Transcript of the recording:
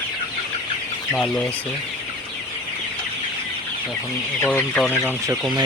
ভালো আছে। এখন গরমটা অনেকাংশে কমে।